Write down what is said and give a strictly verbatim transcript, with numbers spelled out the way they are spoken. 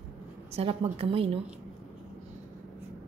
Sarap magkamay, no?